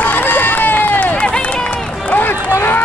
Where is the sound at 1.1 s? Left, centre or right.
Left.